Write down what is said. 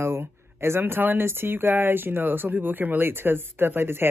As I'm telling this to you guys, some people can relate to stuff like this happens.